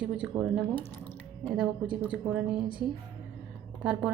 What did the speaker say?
কুচি করে নেব। এ দেখো কুচি কুচি করে নিয়েছি। তারপর।